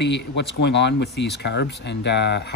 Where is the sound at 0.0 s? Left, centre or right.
Left.